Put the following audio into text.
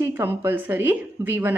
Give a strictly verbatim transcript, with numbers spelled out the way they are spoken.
Compulsory V one.